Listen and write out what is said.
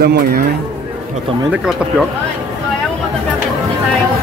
Da manhã. Olha o tamanho daquela tapioca. Só é uma tapioca.